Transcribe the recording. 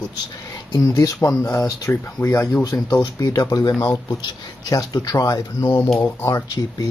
In this one strip we are using those PWM outputs just to drive normal RGB.